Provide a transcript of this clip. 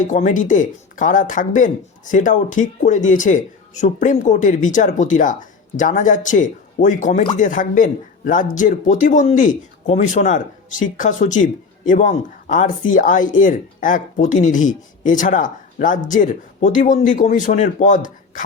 কমিটিতে কারা থাকবেন সেটাও ঠিক করে দিয়েছে সুপ্রিম কোর্টের বিচারপতিরা। জানা যাচ্ছে, ওই কমিটিতে থাকবেন রাজ্যের প্রতিবন্ধী কমিশনার, শিক্ষা সচিব এবং আরসিআই এর এক প্রতিনিধি। এছাড়া রাজ্যের প্রতিবন্ধী কমিশনের পদ।